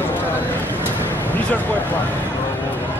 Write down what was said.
These are quite.